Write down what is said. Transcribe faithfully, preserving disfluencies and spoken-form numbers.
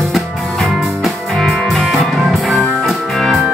(no speech)